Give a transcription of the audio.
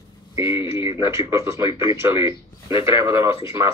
I znači, ko što smo i pričali, ne treba da nosiš masku.